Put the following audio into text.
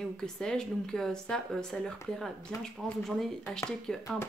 Ou que sais-je, donc ça leur plaira bien je pense. Donc j'en ai acheté que un.